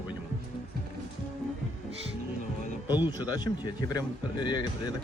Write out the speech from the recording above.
Димон. Ну, давай. Получше, да, чем те? Те прям, я так.